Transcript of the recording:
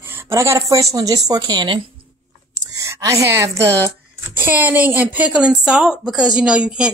But I got a fresh one just for canning. I have the canning and pickling salt because, you know, you can't